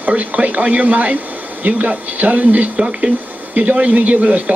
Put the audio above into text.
Earthquake on your mind. You got sudden destruction. You don't even give it a thought.